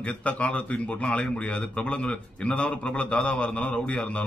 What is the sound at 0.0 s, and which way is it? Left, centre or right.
A man's voice, left.